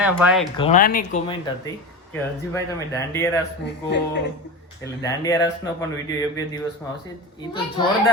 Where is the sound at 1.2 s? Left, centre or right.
Centre.